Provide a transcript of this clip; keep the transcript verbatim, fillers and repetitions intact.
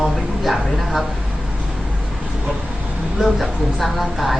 องไปทุกอย่างเลยนะครับ เริ่มจากโครงสร้างร่างกาย